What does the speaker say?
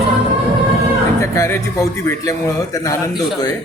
त्यांच्या कार्याची पावती भेटल्यामुळं त्यांना आनंद होतोय.